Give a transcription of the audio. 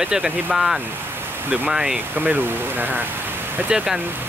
เจอกันที่บ้าน หรือไม่ก็ไม่รู้นะฮะไว้เจอกัน